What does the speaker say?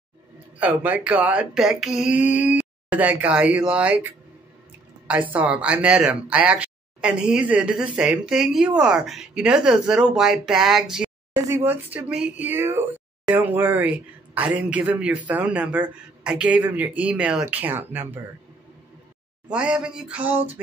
Oh my God, Becky. That guy you like? I saw him. I met him. And he's into the same thing you are. You know those little white bags you says he wants to meet you? Don't worry. I didn't give him your phone number. I gave him your email account number. Why haven't you called me?